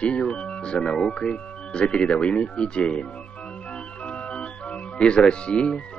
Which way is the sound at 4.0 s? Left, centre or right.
Left.